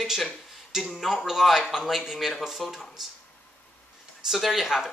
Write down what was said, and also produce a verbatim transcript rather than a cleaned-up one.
Did not rely on light being made up of photons. So there you have it.